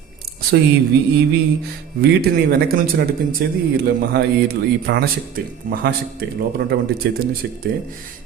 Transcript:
So వీటిని వెనక నుంచి నడిపించేది ఈ ప్రాణశక్తి, మహాశక్తి, లోపల ఉన్నటువంటి చైతన్య శక్తి.